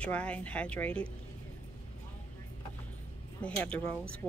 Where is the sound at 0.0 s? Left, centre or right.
Centre.